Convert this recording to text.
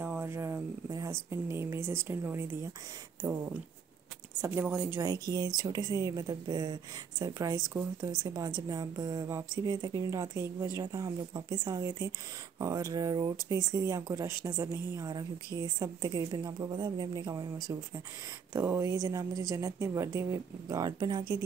और मेरे हस्बैंड ने, मेरे sister in law ने दिया। तो सब ने बहुत इन्जॉय किया इस छोटे से मतलब सरप्राइज़ को। तो उसके बाद जब मैं अब वापसी पे तकरीबन रात का 1 बज रहा था, हम लोग वापस आ गए थे। और रोड्स पे इसलिए आपको रश नज़र नहीं आ रहा क्योंकि सब तकरीबन आपको पता है अपने अपने कामों में मसरूफ़ हैं। तो ये जनाब मुझे जन्नत ने बर्थडे कार्ड बना के।